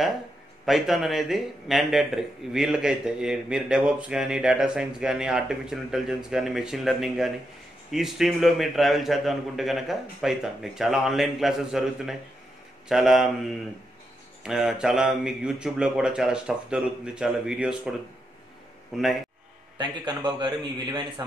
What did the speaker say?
Python అనేది mandatory వీళ్ళకైతే. మీరు డెవాప్స్ కానీ, డేటా సైన్స్ కానీ, ఆర్టిఫిషియల్ ఇంటెలిజెన్స్ కానీ, మెషిన్ లెర్నింగ్ కానీ ఈ స్ట్రీమ్లో మీరు ట్రావెల్ చేద్దాం అనుకుంటే కనుక పైథాన్. మీకు చాలా ఆన్లైన్ క్లాసెస్ జరుగుతున్నాయి, చాలా మీకు యూట్యూబ్లో కూడా చాలా స్టఫ్ దొరుకుతుంది, చాలా వీడియోస్ కూడా ఉన్నాయి. Thank you Kannababu గారు, మీ విలువైన.